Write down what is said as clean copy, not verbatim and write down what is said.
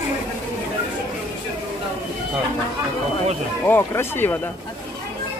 Как? Похоже? О, красиво, да.